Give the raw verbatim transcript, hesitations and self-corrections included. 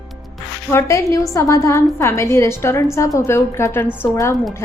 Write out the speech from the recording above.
Hotel new समाधान family रेस्टॉरंटचा भव्य उद्घाटन सोहळा मोठ्या.